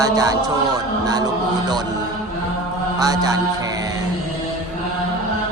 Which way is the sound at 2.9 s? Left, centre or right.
Centre.